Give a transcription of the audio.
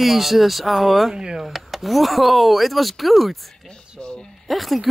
Jezus, ouwe. Wow, it was good. Echt een.